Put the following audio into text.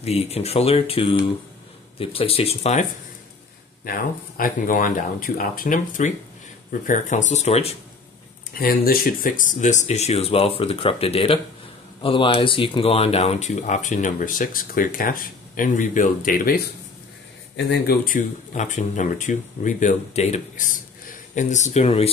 The controller to the PlayStation 5. Now I can go on down to option number 3, repair console storage. And this should fix this issue as well for the corrupted data. Otherwise, you can go on down to option number 6, clear cache and rebuild database. And then go to option number 2, rebuild database. And this is going to